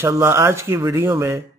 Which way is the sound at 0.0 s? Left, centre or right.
Centre.